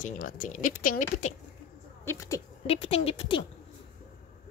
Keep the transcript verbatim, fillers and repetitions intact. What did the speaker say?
멋쟁이 멋쟁이. 리프팅 리프팅 리프팅 리프팅 리프팅.